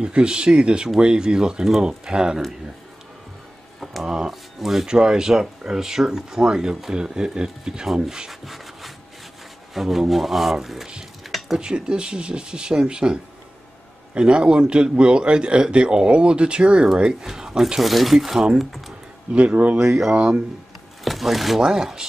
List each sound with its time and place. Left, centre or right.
0.0 s a man's voice: centre
4.0 s speech: centre
4.3 s speech: centre
4.8 s speech: centre
9.8 s speech: centre
11.5 s a man's voice: centre
19.3 s a man's voice: right
19.8 s speech: centre
20.2 s a man's voice: right
21.0 s speech: centre
21.6 s speech: centre